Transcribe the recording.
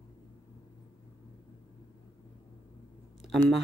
Amma.